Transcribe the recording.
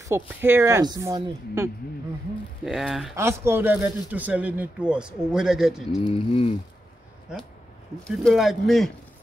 For parents. Cost money. Yeah. Ask how they get it to selling it to us, or where they get it. Huh? People like me.